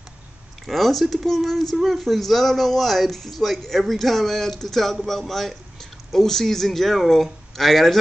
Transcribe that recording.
I always have to pull them out as a reference. I don't know why. It's just like every time I have to talk about my OCs in general, I gotta